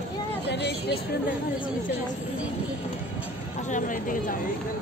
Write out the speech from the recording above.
Restaurant দেখা যাচ্ছে, নিচে রেস্টুরেন্ট। আসলে আমরা এদিকে যাবো।